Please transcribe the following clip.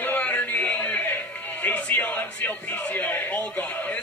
Blew out her knee. ACL, MCL, PCL, all gone.